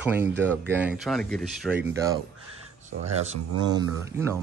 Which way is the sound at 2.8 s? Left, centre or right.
Centre.